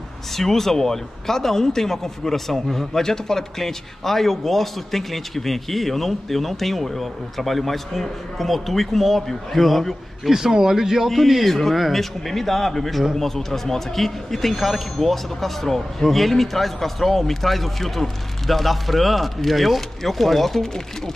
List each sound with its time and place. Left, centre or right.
0.3 s speech: centre
10.3 s speech: centre
11.1 s speech: centre